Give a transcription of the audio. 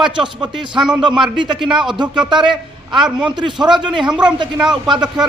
ᱵᱟᱪᱚᱥᱯᱚᱛᱤ ᱥᱟᱱᱚᱱᱫᱚ ᱢᱟᱨᱰᱤ ᱛᱟᱹᱠᱤᱱᱟᱜ ᱚᱫᱷᱭᱚᱠᱷᱚᱛᱟ ᱨᱮ ᱟᱨ ᱢᱚᱱᱛᱨᱤ ᱥᱚᱨᱳᱡᱤᱱᱤ ᱦᱮᱢᱵᱨᱚᱢ ᱛᱟᱹᱠᱤᱱᱟᱜ ᱩᱯᱟᱫᱷᱭᱚᱠᱷᱚ।